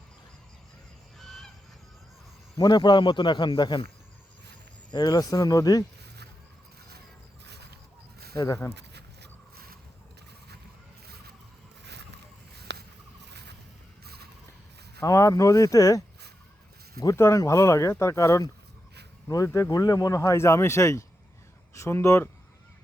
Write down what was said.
মনে পড়ার মতন। এখন দেখেন, এগুলো হচ্ছে নদী। এই দেখেন, আমার নদীতে ঘুরতে অনেক ভালো লাগে। তার কারণ নদীতে ঘুরলে মনে হয় যে আমি সেই সুন্দর।